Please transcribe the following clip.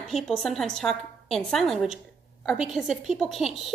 People sometimes talk in sign language are because if people can't